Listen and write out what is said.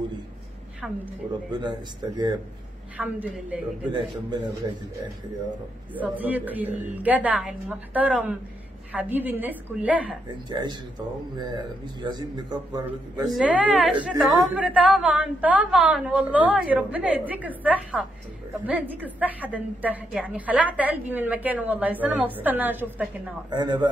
الحمد لله. وربنا استجاب. الحمد لله يا ربنا جمال. يكملها لغاية الآخر يا رب، يا رب يا صديقي كريم. الجدع المحترم، حبيب الناس كلها. انت عشرة عمر يا لميس، مش عايزين نكبر بس. ونقول قد لا، عشرة إيه. عمر طبعا طبعا والله. حبيبتي والله. ربنا يديك الصحة، ربنا يديك الصحة. ده انت يعني خلعت قلبي من مكانه والله، بس أنا مبسوطة ان أنا شفتك النهارده. أنا بقى.